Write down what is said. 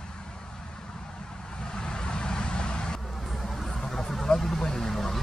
Fotografia do lado do banheiro.